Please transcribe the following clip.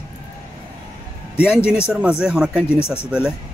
Diyan jinisor mazé honókkan jinis asé dé óile.